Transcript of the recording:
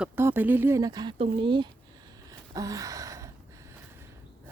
กับต้อไปเรื่อยๆนะคะ ตรงนี้